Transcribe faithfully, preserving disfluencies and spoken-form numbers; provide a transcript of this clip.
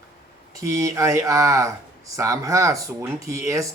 ที ไอ อาร์ สามห้าศูนย์ ที เอส.